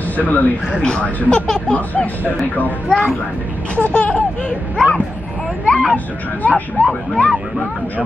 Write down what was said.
Similarly heavy items must be stowed takeoff and landing. The use of transmission equipment and remote control.